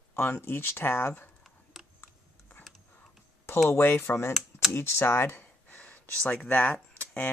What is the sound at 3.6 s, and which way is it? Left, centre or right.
Speech, left.